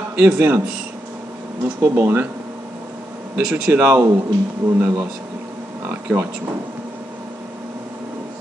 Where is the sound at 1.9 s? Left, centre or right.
Right.